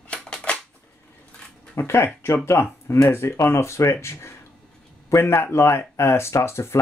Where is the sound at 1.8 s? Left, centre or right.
Left.